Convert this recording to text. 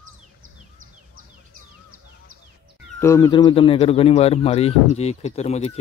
તો મિત્રો, મેં તમને ઘણીવાર મારી જે ખેતરમાં જે